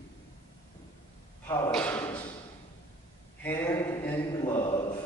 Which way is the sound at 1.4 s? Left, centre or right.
Centre.